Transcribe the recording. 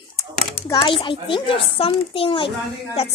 Guys, I think there's something like that's.